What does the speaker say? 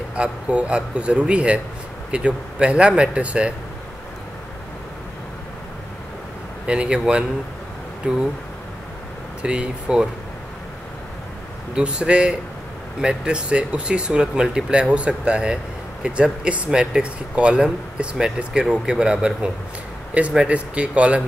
आपको ज़रूरी है कि जो पहला मैट्रिक्स है, यानी कि 1 2 3 4, दूसरे मैट्रिक्स से उसी सूरत मल्टीप्लाई हो सकता है कि जब इस मैट्रिक्स की कॉलम इस मैट्रिक्स के रो के बराबर हों। इस मैट्रिक्स की कॉलम।